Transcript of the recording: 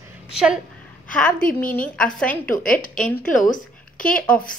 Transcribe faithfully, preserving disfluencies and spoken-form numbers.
Shall have the meaning assigned to it in clause K of.